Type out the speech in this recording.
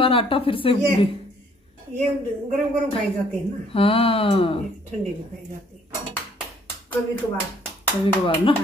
बार आटा फिर से ये गरम गरम खाई जाती है ना। हाँ, ठंडी भी खाई जाती है कभी कभार, कभी कभार ना।